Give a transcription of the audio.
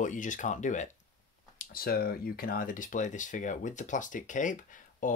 But you just can't do it. So you can either display this figure with the plastic cape, or